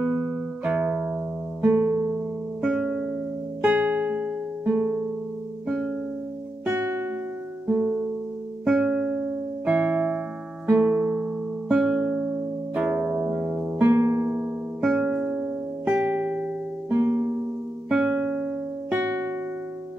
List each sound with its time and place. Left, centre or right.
0.1 s music: centre
1.6 s music: right; by 3.2 s centre
3.6 s music: right; by 5.9 s centre
6.7 s music: right
7.6 s music: centre
12.7 s harp: centre
13.9 s music: right
14.8 s music: centre
16.9 s music: right
17.8 s music: centre; by 19.3 s right